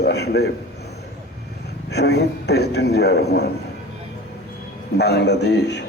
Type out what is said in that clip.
আসলে শহীদ প্রেসিডেন্ট জিয়াউর রহমান বাংলাদেশ।